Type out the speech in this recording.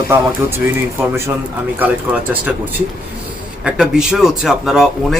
আমাকে হচ্ছে বিভিন্ন ইনফরমেশন আমি কালেক্ট করার চেষ্টা করছি। একটা বিষয় হচ্ছে আপনারা অনেক।